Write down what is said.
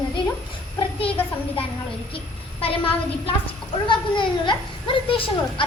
പ്രത്യേക സംവിധാനങ്ങൾ ഒരുക്കി. പരമാവധി പ്ലാസ്റ്റിക് ഒഴിവാക്കുന്നതിനുള്ള നിർദ്ദേശങ്ങളും.